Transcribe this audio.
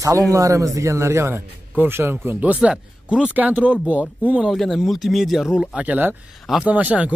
Salonlarimiz deganlarga mana ko'rishlar mumkin. Do'stlar, cruise control bor. Umuman olganda multimedia rul akalar. Avtomashina.